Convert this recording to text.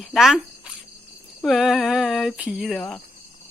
ดัง เว้ยผีดอก